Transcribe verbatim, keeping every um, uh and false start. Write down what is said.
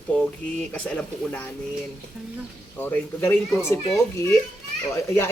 Pogi kasi alam ko ulanin. O, rain, raincoat si Pogi. O, ay,